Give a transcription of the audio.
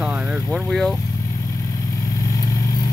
Time. There's one wheel.